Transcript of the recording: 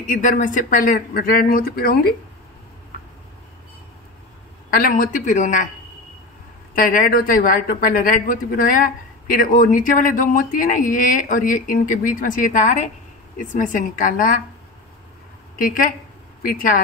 इधर में से पहले रेड मोती पिरोऊंगी, पहले मोती पिरोना है, चाहे रेड हो चाहे व्हाइट हो। पहले रेड मोती पिरोया, फिर वो नीचे वाले दो मोती है ना, ये और ये, इनके बीच में से ये तार है, इसमें से निकाला, ठीक है, पीछे।